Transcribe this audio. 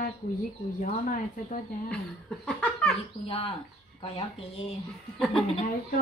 Kuv yib kuv yov no txhais tau cas? Kuv yib kuv yov, koj yov kev. Hais koj.